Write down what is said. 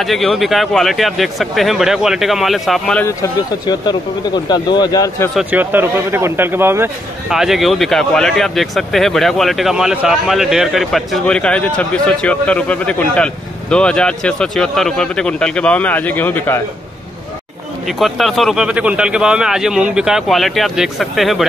आज ये गेहूँ बिका है। क्वालिटी आप देख सकते हैं, बढ़िया क्वालिटी का माल है, साफ माल है, जो 2676 रुपये प्रति क्विंटल, 2676 रुपये प्रति क्विंटल के भाव में आज ये गेहूँ बिका है। क्वालिटी आप देख सकते हैं, बढ़िया क्वालिटी का माल है, साफ माल है, ढेर करीब 25 बोरी का है, जो 2676 रुपये प्रति क्विंटल, 2676 रुपये प्रति क्विंटल के भाव में आज ये गेहूँ बिका है। 7100 रुपये प्रति क्विंटल के भाव में आज ये मूंग बिका है। क्वालिटी आप देख सकते हैं, बढ़िया।